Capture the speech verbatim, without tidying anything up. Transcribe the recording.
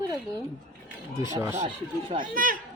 দুশো আশি। দুশো আশি।